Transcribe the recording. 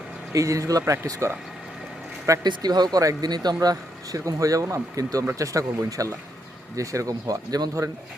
এই জিনিসগুলো প্র্যাকটিস করা। প্র্যাকটিস কীভাবে করা, একদিনেই তো আমরা সেরকম হয়ে যাব না, কিন্তু আমরা চেষ্টা করবো ইনশাল্লাহ যে সেরকম হওয়া। যেমন ধরেন